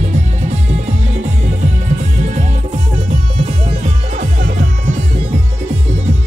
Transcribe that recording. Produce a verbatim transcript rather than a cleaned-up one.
(no speech)